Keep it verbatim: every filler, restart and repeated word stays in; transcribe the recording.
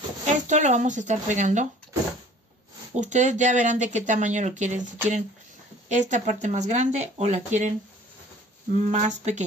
Esto lo vamos a estar pegando. Ustedes ya verán de qué tamaño lo quieren. Si quieren esta parte más grande o la quieren más pequeña.